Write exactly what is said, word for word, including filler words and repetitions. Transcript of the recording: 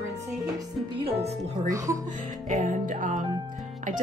And say, here's some beetles, Lori. And um, I just